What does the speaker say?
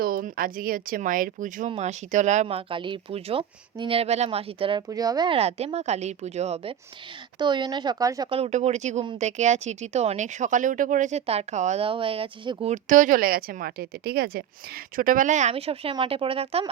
তো আজকে হচ্ছে মায়ের পুজো, মা শীতলা, মা কালীর পুজো। দিনের বেলা মা শীতলার পুজো হবে আর রাতে মা কালীর পুজো হবে। তো ওই জন্য সকাল সকাল উঠে পড়েছি ঘুম থেকে। আর চিটি তো অনেক সকালে উঠে পড়েছে, তার খাওয়া দাওয়া হয়ে গেছে, সে ঘুরতেও চলে গেছে মাঠেতে, ঠিক আছে। ছোটোবেলায় আমি সবসময় মাঠে পড়ে থাকতাম।